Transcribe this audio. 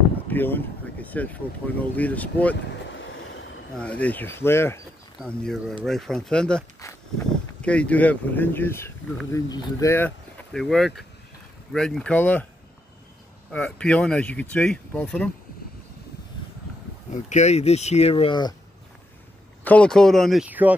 Peeling, like I said, 4.0 liter sport. There's your flare on your right front fender. Okay, you do have hood hinges. The hood hinges are there. They work. Red in color. Peeling, as you can see, both of them. Okay, this here color code on this truck.